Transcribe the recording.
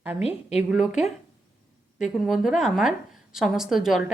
আমি এগুলোকে দেখুন বন্ধুরা, আমার সমস্ত জলটা।